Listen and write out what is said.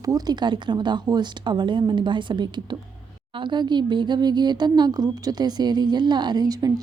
ಪೂರ್ತಿ ಕಾರ್ಯಕ್ರಮದ ಹೋಸ್ಟ್ ಅವಳೇ ನಿಭಾಯಿಸಬೇಕಿತ್ತು. ಹಾಗಾಗಿ ಬೇಗ ಬೇಗ ತನ್ನ ಗ್ರೂಪ್ ಜೊತೆ ಸೇರಿ ಎಲ್ಲ ಅರೇಂಜ್ಮೆಂಟ್.